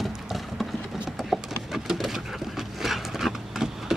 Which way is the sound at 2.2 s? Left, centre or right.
Centre.